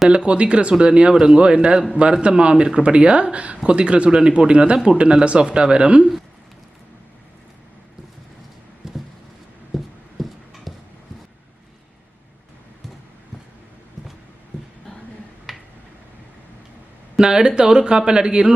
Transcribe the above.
நல்லா கொதிக்கிற சுடுதண்ணியாக விடுங்கோ. என்ன வறுத்த மாவு இருக்கிறபடியாக கொதிக்கிற சுடுதண்ணி போட்டிங்கன்னா தான் புட்டு நல்லா சாஃப்டாக வரும். நான் எடுத்த ஒரு கப் இல்லாட்டி.